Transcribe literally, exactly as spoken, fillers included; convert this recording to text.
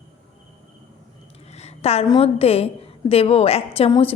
তার মধ্যে দেব এক চামচ।